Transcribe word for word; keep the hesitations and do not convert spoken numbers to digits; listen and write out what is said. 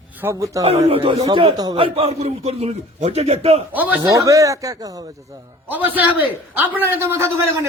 সব তো হবে, সব তো হবে। এই পাহাড় করে উত্তর হচ্ছে কি একটা? অবশ্যই হবে, একে একে হবে চাচা। অবশ্যই হবে। আপনারা তো মাথা দুখালে।